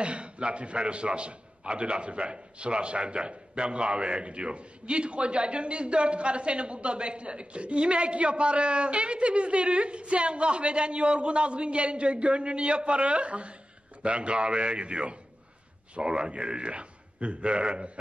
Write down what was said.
Latife'nin sırası. Hadi Latife, sıra sende. Ben kahveye gidiyorum. Git kocacığım, biz dört karı seni burada beklerik. Yemek yaparız. Evi temizlerik. Sen kahveden yorgun azgın gelince gönlünü yaparız. Ben kahveye gidiyorum. Sonra geleceğim.